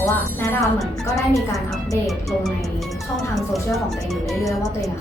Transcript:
อะแนทอะเหมือนก็ได้มีการอัปเดตลงในช่องทางโซเชียลของตัวเองอยู่เรื่อยๆว่าตัวเองอะ